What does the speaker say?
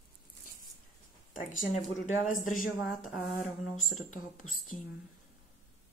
Takže nebudu dále zdržovat a rovnou se do toho pustím.